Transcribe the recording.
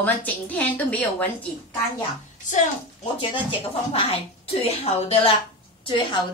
我們整天都沒有蚊子干擾，所以我覺得這個方法係最好的啦，最好。